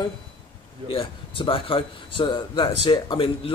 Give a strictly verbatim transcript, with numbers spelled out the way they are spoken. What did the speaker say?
Yep. Yeah, tobacco. So that's it. I mean,